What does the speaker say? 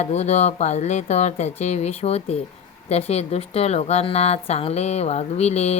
दूध पाजले तर त्याचे विष होते, तसे दुष्ट लोकांना चांगले वागविले.